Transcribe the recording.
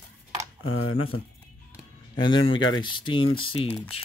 Nothing. And then we got a Steam Siege.